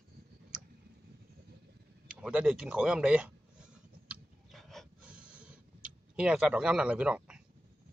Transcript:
ว่าจะได้กินของยามใด เฮียสัตว์ดอกยามนั่นเลยพี่น้อง